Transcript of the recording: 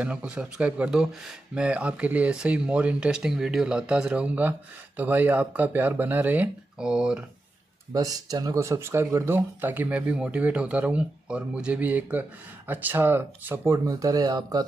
Channel को subscribe कर दो। मैं आपके लिए ऐसे ही more interesting video लाता रहूँगा। तो भाई आपका प्यार बना रहे और बस चैनल को सब्सक्राइब कर दो ताकि मैं भी मोटिवेट होता रहूँ और मुझे भी एक अच्छा सपोर्ट मिलता रहे आपका।